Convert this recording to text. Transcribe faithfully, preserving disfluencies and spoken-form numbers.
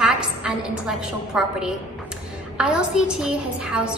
Tax and intellectual property. I L C T has housed